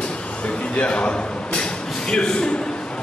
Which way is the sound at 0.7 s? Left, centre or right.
Left.